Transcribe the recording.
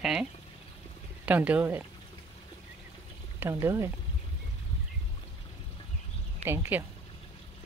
Okay? Don't do it. Don't do it. Thank you.